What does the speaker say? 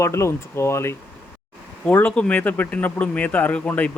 అందుబాటులో ఉంచుకోవాలి. కోళ్లకు మేత పెట్టినప్పుడు మేత అరగకుండా.